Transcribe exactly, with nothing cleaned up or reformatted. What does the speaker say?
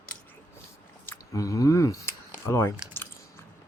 อืม อร่อย